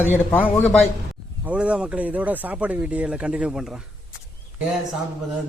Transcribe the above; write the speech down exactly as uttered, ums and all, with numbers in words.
அதையும் எடுப்பேன். ஓகே, பாய். அவ்வளோதான் மக்களை, இதோட சாப்பாடு வீடியோவில் கண்டினியூ பண்ணுறேன். சாப்பிட்டு பார்த்தா.